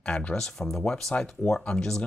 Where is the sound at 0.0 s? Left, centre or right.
Left.